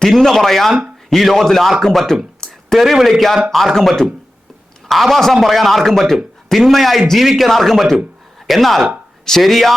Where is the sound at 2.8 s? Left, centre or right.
Centre.